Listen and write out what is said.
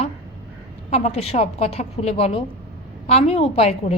আমাকে সব কথা খুলে বলো, আমি উপায় করে।